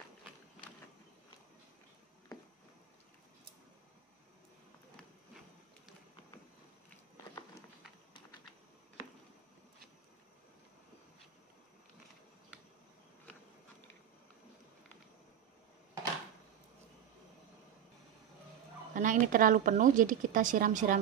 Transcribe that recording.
Karena ini terlalu penuh, jadi kita siram-siram.